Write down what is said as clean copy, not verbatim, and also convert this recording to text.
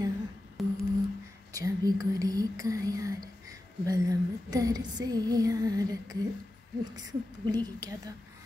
चाबी गोरी का यार बलम तरसे यार। भूल ही गई क्या था।